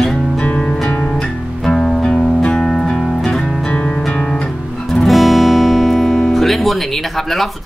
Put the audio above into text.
คือเล่นวนอย่างนี้นะครับ แล้วรอบสุด